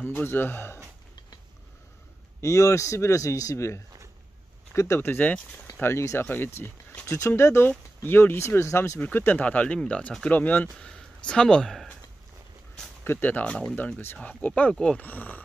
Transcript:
보자. 2월 10일에서 20일 그때부터 이제 달리기 시작하겠지. 주춤대도 2월 20일에서 30일 그땐 다 달립니다. 자, 그러면 3월 그때 다 나온다는 거지. 아, 꽃 봐요, 꽃.